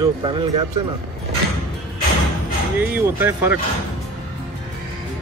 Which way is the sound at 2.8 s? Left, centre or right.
Centre.